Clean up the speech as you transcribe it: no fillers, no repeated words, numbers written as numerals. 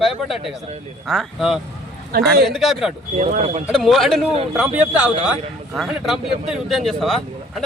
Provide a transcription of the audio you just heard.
భయపడ్డట్టే కదా. అంటే ఎందుకు ఆపినట్టు? అంటే నువ్వు ట్రంప్ చెప్తే ఆగుతావా? అంటే ట్రంప్ చెప్తే యుద్ధం చేస్తావా? అంటే.